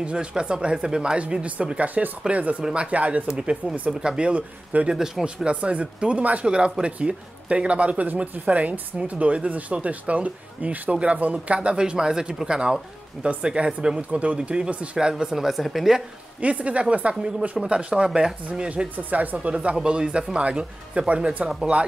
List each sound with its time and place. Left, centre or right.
0.0 s speech: right
3.3 s speech: centre
4.9 s speech: centre
5.2 s speech: right
15.3 s speech: centre
16.3 s speech: right
19.0 s a woman's voice: right
19.3 s speech: right